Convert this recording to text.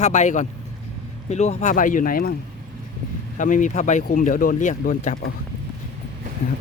ผ้าใบก่อน ไม่รู้ว่าผ้าใบอยู่ไหนมั่ง ถ้าไม่มีผ้าใบคลุมเดี๋ยวโดนเรียกโดนจับเอา นะครับ